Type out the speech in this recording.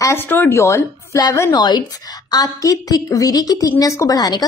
एस्ट्रोडियोल, flavonoids आपकी वीर्य की थिकनेस को बढ़ाने का